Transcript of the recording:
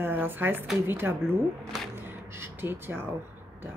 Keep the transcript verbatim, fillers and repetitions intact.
Das heißt Revita Blue. Steht ja auch da.